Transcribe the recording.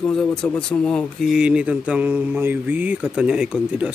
Sahabat-sahabat semua, oke, ini tentang Myvi, katanya aircon tidak.